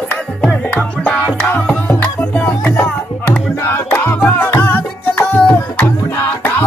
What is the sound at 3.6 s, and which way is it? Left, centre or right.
Music, left.